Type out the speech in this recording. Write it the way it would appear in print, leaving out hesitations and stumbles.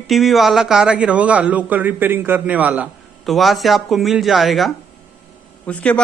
TV वाला कारीगर होगा लोकल रिपेयरिंग करने वाला, तो वहां से आपको मिल जाएगा। उसके बाद।